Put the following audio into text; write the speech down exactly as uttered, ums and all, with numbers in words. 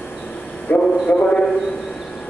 Governance.